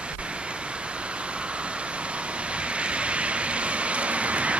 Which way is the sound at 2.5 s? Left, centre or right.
Right.